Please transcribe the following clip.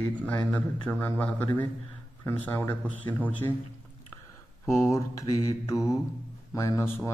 8 9ର ଡିଟରମିନାଣ୍ଟ ବାହାର କରିବେ। ଫ୍ରେଣ୍ଡସ୍, ଆଉ ଗୋଟେ କୋଶ୍ଚିନ୍ ହେଉଛି 4 3 2 -1।